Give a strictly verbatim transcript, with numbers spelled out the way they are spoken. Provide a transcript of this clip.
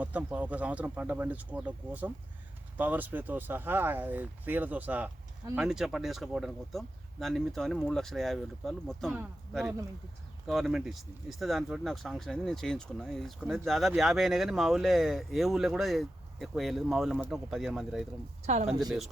మొత్తం ప- ఒక సంవత్సరం పంట పండించుకోవడం కోసం పవర్ స్ప్రేతో సహా, స్త్రీలతో సహా పండించిన పంట వేసుకపోవడానికి మొత్తం దాని నిమిత్తం అని మూడు లక్షల యాభై వేల రూపాయలు మొత్తం గవర్నమెంట్ ఇచ్చింది. గవర్నమెంట్ ఇచ్చింది. ఇస్తే దాంతో నాకు శాంక్షన్ అయింది, నేను చేయించుకున్నాను. చేయించుకున్నది దాదాపు యాభై అయినా కానీ మా ఊళ్ళే ఏ ఊళ్ళో కూడా ఎక్కువ వేయలేదు. మా ఊళ్ళో మాత్రం ఒక పదిహేను మంది రైతులు చాలా పందిర్లు వేసుకున్నారు.